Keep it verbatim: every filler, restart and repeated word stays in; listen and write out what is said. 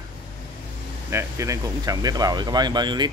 Đấy, cho nên cũng chẳng biết bảo với các bác bao nhiêu lít.